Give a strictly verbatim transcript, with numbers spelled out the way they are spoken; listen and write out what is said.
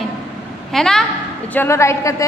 है ना। तो चलो राइट करते हैं।